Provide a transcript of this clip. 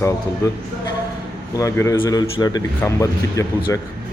Kısaltıldı. Buna göre özel ölçülerde bir combat kit yapılacak.